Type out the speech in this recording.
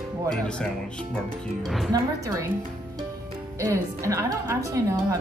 Whatever. Eat a sandwich, barbecue. Number 3 is, and I don't actually know how